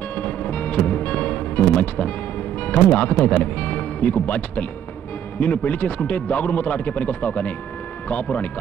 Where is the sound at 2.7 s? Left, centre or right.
Left.